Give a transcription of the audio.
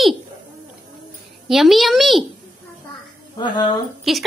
Yummy yummy. किसका?